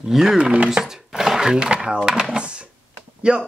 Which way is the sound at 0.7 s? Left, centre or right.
Centre.